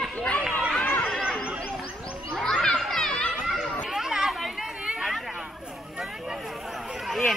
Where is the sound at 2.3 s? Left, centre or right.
Centre.